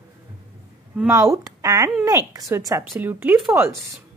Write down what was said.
mouth and neck. So it's absolutely false.